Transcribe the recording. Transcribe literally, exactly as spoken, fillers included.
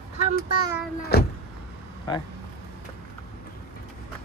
काय?